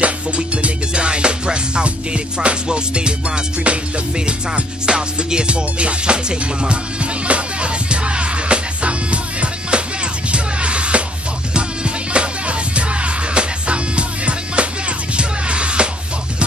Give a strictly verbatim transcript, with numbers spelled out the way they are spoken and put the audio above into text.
Death for weakling niggas dying depressed. Outdated crimes, well stated rhymes, cremated the faded time. Styles for years, all ears, try to take your mind.